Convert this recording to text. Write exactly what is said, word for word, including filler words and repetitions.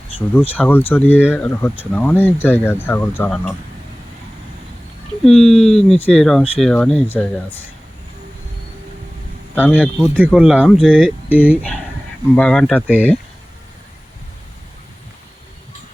শুধু ছাগল চড়িয়ে আর হচ্ছে না, অনেক জায়গা ছাগল চড়ানোর। এই নিচের অংশে অনেক জায়গা আছে। তা আমি এক বুদ্ধি করলাম যে এই বাগানটাতে।